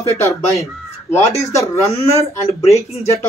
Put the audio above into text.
A turbine. What is the runner and braking jet?